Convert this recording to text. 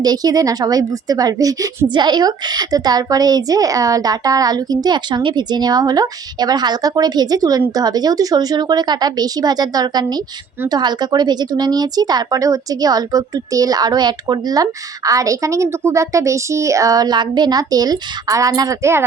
দেখিয়ে দে না, সবাই বুঝতে পারবে। যাই হোক, তো তারপরে এই যে ডাঁটা আর আলু কিন্তু একসঙ্গে ভেজে নেওয়া হলো। এবার হালকা করে ভেজে তুলে নিতে হবে, যেহেতু সরু সরু করে কাটা, বেশি ভাজার দরকার নেই। তো হালকা করে ভেজে তুলে নিয়েছি। তারপরে হচ্ছে গিয়ে অল্প একটু তেল আরও অ্যাড করে দিলাম। আর এখানে কিন্তু খুব একটা বেশি লাগবে না তেল আর রান্নাটাতে। আর।